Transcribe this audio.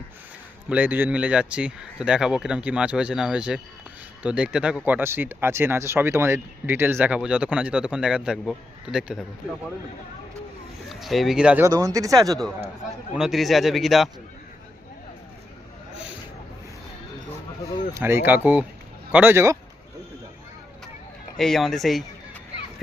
বলে এই দুজন মিলে যাচ্ছি। তো দেখাবো কিরম কি মাছ হয়েছে না হয়েছে। তো দেখতে থাকো, কটা সিট আছে না আছে সবই তোমাদের ডিটেলস দেখাবো, যতক্ষণ আছে ততক্ষণ দেখাতে থাকবো। তো দেখতে থাকো। এই বিকিদা আছে কত? 29-এ আছো তো? 29-এ আছে বিকিদা। আর এই কাকু কটা হয়েছে গো? এই আমাদের সেই।